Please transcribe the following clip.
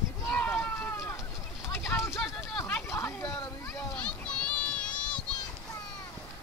I got him. I got him. He got him. He got him.